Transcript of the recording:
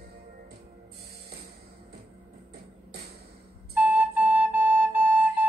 (no speech)